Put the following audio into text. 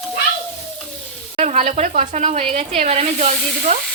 ভালো করে কষানো হয়ে গেছে, এবার আমি জল দিয়ে দিব।